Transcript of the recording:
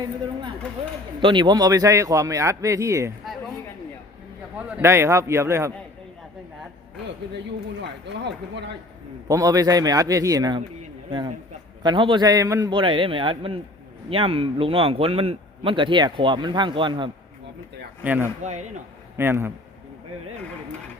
ตัวนี้ผมเอาไปใส่ความไม่อัดเวที ได้ครับเหยียบเลยครับ เออขึ้นได้อยู่หุ่นหน่อยแต่ว่าเฮาขึ้นบ่ได้ ผมเอาไปใส่ไม้อัดเวทีนะครับแม่นครับคันเขาบ่ใส่มันบ่ได้ได้ไม้อัดมันย่ำลูกน้องคนมันกระแทกขอบมันพังก่อนครับ ขอบมันแตก แม่นครับ ไวได้เนาะ แม่นครับ ไปเลยมันก็เลยมา